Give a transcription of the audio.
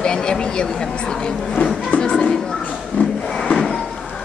Event every year we have this event. So it's an annual thing.